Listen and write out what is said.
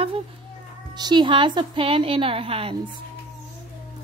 She has a pen in her hands.